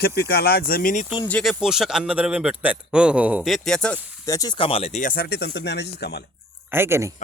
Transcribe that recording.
पिकाला जमिनीतून जे काही पोषक अन्नद्रव्य भेटतायत हो हो हो ते त्याचीच कमाल आहे, ते SRT तंत्रज्ञानाचीच कमाल आहे. आहे का नाही?